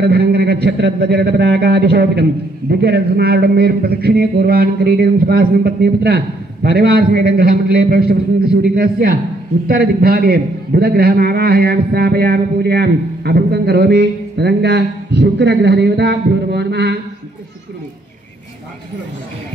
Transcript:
ధనంగనక్షత్రధ్వజరథపతాకాదిశోభితం దివ్యరథసమారుఢం maroon ప్రదక్షిణే కుర్వాణం కిరీటినం సువాసనం పత్నీపుత్ర పరివార సమేతం గ్రహమండలే ప్రవిష్ట సూర్యగ్రహస్య ఉత్తర దిగ్భాగే బుధగ్రహమావాహయామి స్థాపయామి పూజయామి అభుక్తం కరోమి. తదంగా శుక్రగ్రహదేవతాభ్యో నమో నమః. శుక్రుడు.